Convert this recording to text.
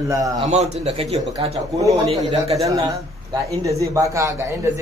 Amount ɗin da kake buƙata ko nawa ne, idan ka danna ga inda zai baka, ga inda zai.